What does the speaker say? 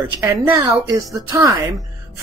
And now is the time.